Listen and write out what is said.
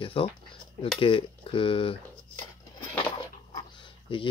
그래서 이렇게 이게.